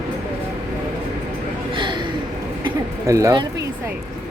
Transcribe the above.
എല്ലാ പീസായി.